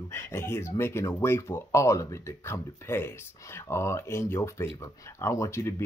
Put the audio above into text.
And he is making a way for all of it to come to pass in your favor. I want you to be